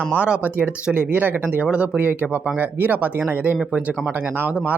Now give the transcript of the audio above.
மாறா பற்றி எடுத்து சொல்லி வீரா கிட்ட இருந்து எவ்வளோதோ புரிய வைக்க பார்ப்பாங்க. வீரா பார்த்தீங்கன்னா எதையுமே புரிஞ்சுக்க மாட்டாங்க. நான் வந்து மாறா.